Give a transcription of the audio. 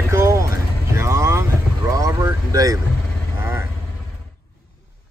Michael and John and Robert and David. All right.